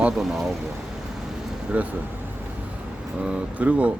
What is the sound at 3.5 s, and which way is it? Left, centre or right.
Speech, right.